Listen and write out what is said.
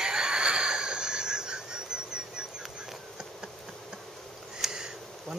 One.